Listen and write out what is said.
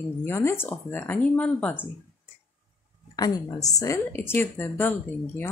Unit of the animal body. Animal cell, it is the building.